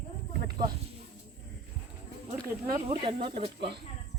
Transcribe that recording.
పెట్టుకో, ఊరికి నోట్లో పెట్టుకో.